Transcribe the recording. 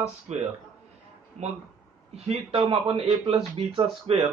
Square. मग ही term आपण ए plus बीचा square.